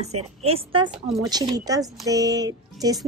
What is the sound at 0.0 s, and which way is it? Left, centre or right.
A woman's voice, right.